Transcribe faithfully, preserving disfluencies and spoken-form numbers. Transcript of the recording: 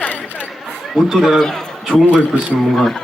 옷도 내가 좋은 거 입고 있으면 뭔가.